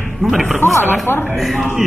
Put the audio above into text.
Lu nggak diperkosa kan? Lapor?